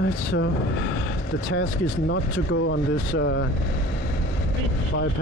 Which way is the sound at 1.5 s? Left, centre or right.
Left.